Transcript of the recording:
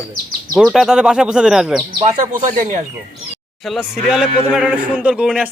গরুটা তাদের বাসায় পৌঁছে দিয়ে আসবেন। বাসায় পৌঁছায় দিয়ে নিয়ে আসবো। ইনশাআল্লাহ সিরিয়ালে প্রথমে একটা অনেক সুন্দর গরু নিয়ে।